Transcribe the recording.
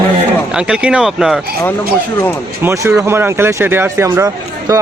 Uncle, কি নাম আপনার? আমার নাম মশিউর রহমান। মশিউর রহমান আঙ্কেলের শেডে আসছি আমরা। তো।